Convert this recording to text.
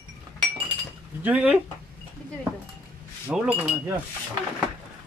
Joy eh. Dito ito. Nahulog naman siya.